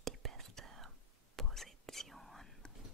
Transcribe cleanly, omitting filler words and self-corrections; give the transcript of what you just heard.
Die beste Position.